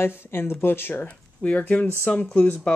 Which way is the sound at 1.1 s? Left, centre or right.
Left.